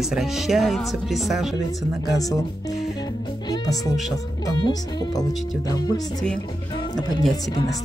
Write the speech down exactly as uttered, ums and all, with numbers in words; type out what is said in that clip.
Возвращаются, присаживаются на газон и, послушав музыку, получить удовольствие, поднять себе настроение.